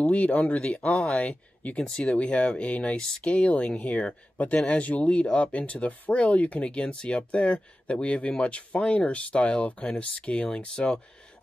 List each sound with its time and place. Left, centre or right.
0.1 s speech: left
1.8 s speech: left
6.6 s speech: left